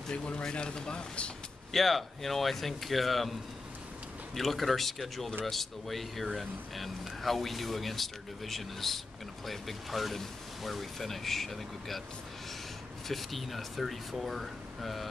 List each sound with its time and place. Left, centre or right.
0.1 s a man's voice: centre
1.7 s speech: centre
4.4 s speech: centre
13.1 s speech: centre